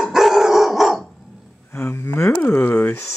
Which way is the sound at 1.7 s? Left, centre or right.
Left.